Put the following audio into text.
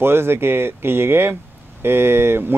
Desde que llegué, muy